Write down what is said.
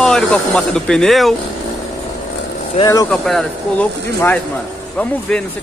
Óleo com a fumaça do pneu. Cê é louco, rapaziada. Ficou louco demais, mano. Vamos ver, não sei.